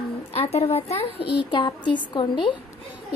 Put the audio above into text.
ఆ తర్వాత ఈ క్యాప్ తీసుకోండి.